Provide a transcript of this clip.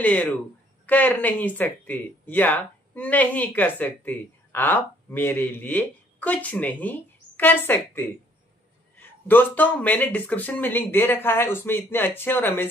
लेरू, कर नहीं सकते या नहीं कर सकते। आप मेरे लिए कुछ नहीं कर सकते। दोस्तों, मैंने डिस्क्रिप्शन में लिंक दे रखा है, उसमें इतने अच्छे और अमेजिंग।